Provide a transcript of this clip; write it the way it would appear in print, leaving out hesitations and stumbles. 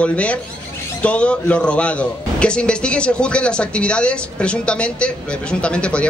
Devolver todo lo robado. Que se investigue y se juzguen las actividades presuntamente, lo de presuntamente podría